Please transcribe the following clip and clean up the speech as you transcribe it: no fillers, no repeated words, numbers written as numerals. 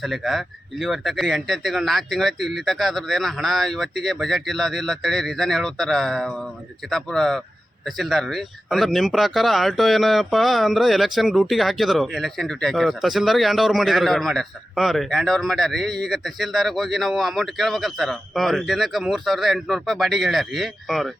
ಸಲಿಗ ಇಲ್ಲಿವರೆ ತನಕ 8 ತಿಂಗಳು, 4 ತಿಂಗಳೈತಿ. ಇಲ್ಲಿ ತನಕ ಅದ್ರದ್ದು ಏನೋ ಹಣ ಇವತ್ತಿಗೆ ಬಜೆಟ್ ಇಲ್ಲ, ಅದಿಲ್ಲ ಅಂತೇಳಿ ರೀಸನ್ ಹೇಳುತ್ತಾರ ಚಿತ್ತಾಪುರ ತಹಸೀಲ್ದಾರ್ ರೀ. ಅಂದ್ರೆ ನಿಮ್ ಪ್ರಕಾರ ಆರ್ಟೋ ಏನಪ್ಪ ಅಂದ್ರೆ ಎಲೆಕ್ಷನ್ ಡ್ಯೂಟಿಗೆ ಹಾಕಿದ್ರು. ಎಲೆಕ್ಷನ್ ಡ್ಯೂಟಿ ಹಾಕ್ಯಾರ ಸರ್. ತಹಸೀಲ್ದಾರ್ಗೆ ಹ್ಯಾಂಡ್ ಓವರ್ ಮಾಡಿದ್ರು. ಹ್ಯಾಂಡ್ ಓವರ್ ಮಾಡ್ಯಾರ ಸರ್. ಹಾ ರೀ. ಹ್ಯಾಂಡ್ ಓವರ್ ಮಾಡ್ಯಾರ. ಈಗ ತಹಸೀಲ್ದಾರ್ಗೆ ಹೋಗಿ ನಾವು ಅಮೌಂಟ್ ಕೇಳ್ಬೇಕಲ್ಲ ಸರ್. ಒಂದ್ ದಿನಕ್ಕೆ 3800 ರೂಪಾಯಿ ಬಾಡಿಗೆ ಹೇಳ್ಯಾರ. ಹಾ ರೀ.